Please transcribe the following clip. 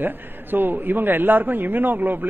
So இவங்க எல்லாருக்கும் immunoglobulin.